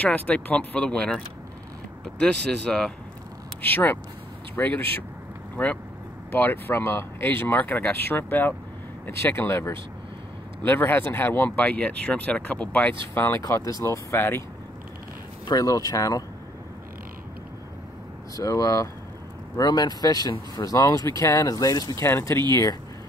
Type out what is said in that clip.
Trying to stay plump for the winter. But this is shrimp. It's regular shrimp. Bought it from Asian market. I got shrimp out and chicken livers. Liver hasn't had one bite yet. Shrimp's had a couple bites. Finally caught this little fatty. Pretty little channel. So, Reelman fishing for as long as we can, as late as we can into the year.